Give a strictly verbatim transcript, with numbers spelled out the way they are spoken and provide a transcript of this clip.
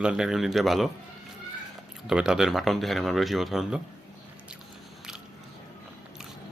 সুলতান ডাইন এমনিতে ভালো, তবে তাদের মাটন তেহারি আমার বেশি পছন্দ।